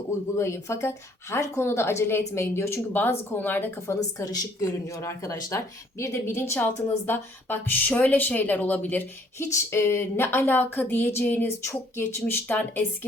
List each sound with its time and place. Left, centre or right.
0.3 s a woman's voice: left
4.3 s speech: left; by 9.0 s centre
9.4 s speech: left